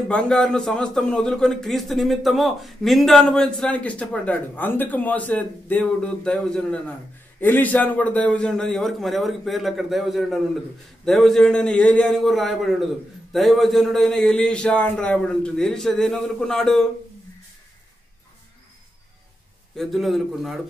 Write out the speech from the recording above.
బంగారును సమస్తమును వదులుకొని క్రీస్తు నిమిత్తము నింద అనుభవించడానికి ఇష్టపడ్డాడు. అందుకు మోసే దేవుడు దైవజనుడు అన్నాడు. ఎలీషాను కూడా దైవజనుడు అని ఎవరికి మరి ఎవరికి పేర్లు అక్కడ దైవజనుడు అని ఉండదు. దైవజనుడని ఏలియా అని కూడా రాయబడి ఉండదు. దైవజనుడైన ఎలీషా అని రాయబడి ఉంటుంది. ఎలీషా దేని వదులుకున్నాడు? ఎద్దులు వదులుకున్నాడు.